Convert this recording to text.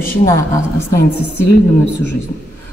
Мужчина останется стерильным на всю жизнь.